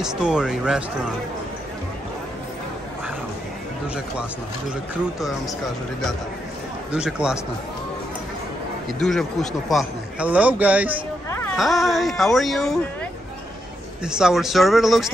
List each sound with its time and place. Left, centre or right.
0.0 s a man's voice: centre
6.9 s a man's voice: centre
9.0 s a man's voice: centre
14.0 s a man's voice: centre